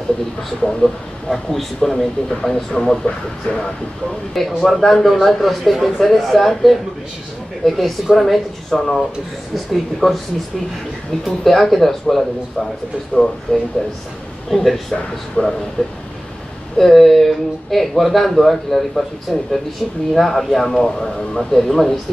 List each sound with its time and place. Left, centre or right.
0.6 s speech: centre
1.3 s speech: centre
4.3 s speech: centre
11.2 s speech: centre
15.4 s speech: left
15.8 s speech: centre
20.7 s speech: centre